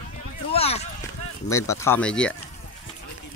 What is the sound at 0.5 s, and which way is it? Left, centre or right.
Speech, centre.